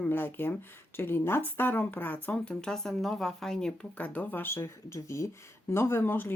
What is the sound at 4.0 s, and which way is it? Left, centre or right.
Speech, left.